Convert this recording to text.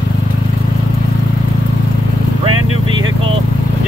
Brand new vehicle.